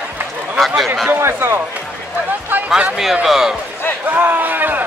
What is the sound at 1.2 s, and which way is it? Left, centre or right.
Speech, right.